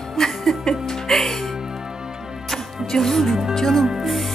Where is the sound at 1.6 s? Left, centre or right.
Right.